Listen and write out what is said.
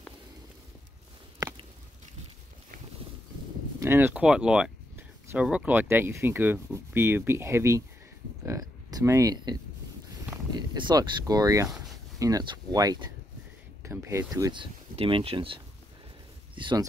And it's quite light. So a rock like that, you think it would be a bit heavy, but to me, it's like scoria in its weight compared to its dimensions. This one's